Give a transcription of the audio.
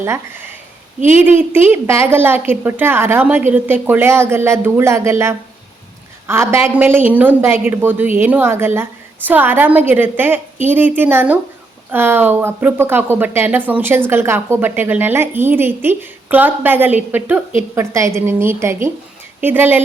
ಈ ರೀತಿ ಬ್ಯಾಗಲ್ಲಿ ಹಾಕಿಟ್ಬಿಟ್ರೆ ಆರಾಮಾಗಿರುತ್ತೆ, ಕೊಳೆ ಆಗಲ್ಲ, ಧೂಳಾಗಲ್ಲ. ಆ ಬ್ಯಾಗ್ ಮೇಲೆ ಇನ್ನೊಂದು ಬ್ಯಾಗ್ ಇಡ್ಬೋದು, ಏನೂ ಆಗಲ್ಲ. ಸೊ ಆರಾಮಾಗಿರುತ್ತೆ. ಈ ರೀತಿ ನಾನು ಅಪರೂಪಕ್ಕೆ ಹಾಕೋ ಬಟ್ಟೆ, ಅಂದರೆ ಫಂಕ್ಷನ್ಸ್ಗಳಿಗೆ ಹಾಕೋ ಬಟ್ಟೆಗಳನ್ನೆಲ್ಲ ಈ ರೀತಿ ಕ್ಲಾತ್ ಬ್ಯಾಗಲ್ಲಿ ಇಟ್ಬಿಟ್ಟು ಇಟ್ಬಿಡ್ತಾ ಇದ್ದೀನಿ ನೀಟಾಗಿ. ಇದರಲ್ಲೆಲ್ಲ.